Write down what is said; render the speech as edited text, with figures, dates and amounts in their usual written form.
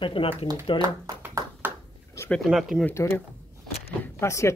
Aspetta un attimo, Vittorio. Aspetta un attimo, Vittorio. Passi a